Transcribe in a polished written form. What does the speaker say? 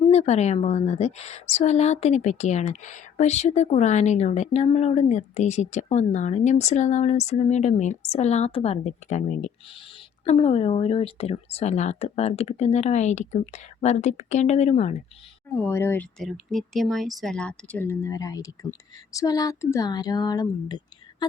ഇന്ന് പറയാൻ പോകുന്നത് സ്വലാത്തിനെ പറ്റിയാണ്. പരിശുദ്ധ ഖുർആനിലൂടെ നമ്മളോട് നിർദ്ദേശിച്ച ഒന്നാണ് നബി സല്ലല്ലാഹു അലൈഹി വസല്ലമയുടെ മേൽ സ്വലാത്ത് വർദ്ധിപ്പിക്കാൻ വേണ്ടി. നമ്മൾ ഓരോരുത്തരും സ്വലാത്ത് വർദ്ധിപ്പിക്കുന്നവരായിരിക്കും, വർദ്ധിപ്പിക്കേണ്ടവരുമാണ്. ഓരോരുത്തരും നിത്യമായി സ്വലാത്ത് ചൊല്ലുന്നവരായിരിക്കും. സ്വലാത്ത് ധാരാളമുണ്ട്.